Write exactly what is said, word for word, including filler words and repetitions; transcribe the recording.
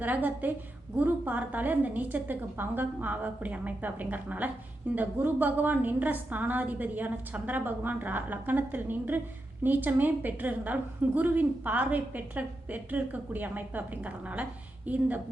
கிரகத்தை குரு பார்த்தாலே அந்த நீச்சத்துக்கு பங்கம் ஆகக்கூடிய அமைப்பு அப்படிங்கிறதுனால இந்த குரு பகவான் நின்ற ஸ்தானாதிபதியான சந்திர பகவான் ரா லக்கணத்தில் நின்று நீச்சமே பெற்றிருந்தால் குருவின் பார்வை பெற்ற பெற்றிருக்கக்கூடிய அமைப்பு அப்படிங்கிறதுனால இந்த.